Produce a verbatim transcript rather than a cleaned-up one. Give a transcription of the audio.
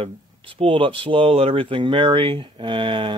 Spool it up slow, let everything marry, and